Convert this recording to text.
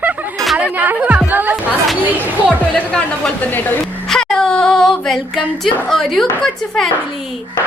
അല്ല, ഞാൻ ഈ ഫോട്ടോയിലൊക്കെ കാണുന്ന പോലെ തന്നെ കേട്ടോ. Hello, welcome to ഒരു കൊച്ചു ഫാമിലി.